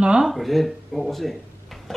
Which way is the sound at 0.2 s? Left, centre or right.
Centre.